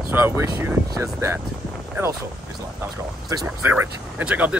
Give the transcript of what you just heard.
So I wish you just that. And also, peace and love. Thomas Karlov. Stay smart, stay rich, and check out this.